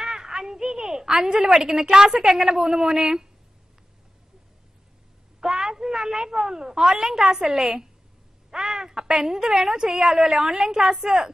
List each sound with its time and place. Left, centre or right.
0.0 s a sound: right
1.7 s a woman's voice: right
5.4 s a woman's voice: right